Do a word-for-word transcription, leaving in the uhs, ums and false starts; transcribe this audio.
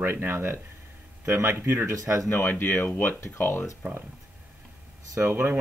Right now that, that my computer just has no idea what to call this product. So what I